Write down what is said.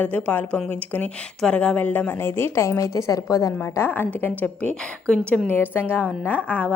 పాలు పొంగించుకుని త్వరగా వెళ్ళడం అనేది టైం అయితే సరిపోదన్నమాట. అందుకని చెప్పి కొంచెం నీరసంగా ఉన్న.